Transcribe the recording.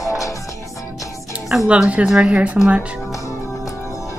I love his red hair so much.